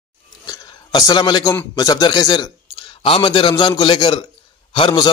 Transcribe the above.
अस्सलाम वालेकुम, मैं सफदर कैसर। आमद रमज़ान को लेकर हर।